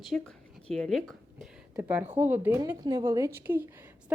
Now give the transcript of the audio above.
Телек. Тепер холодильник невеличкий.